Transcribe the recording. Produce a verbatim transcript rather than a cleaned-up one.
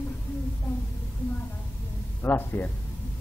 Last year.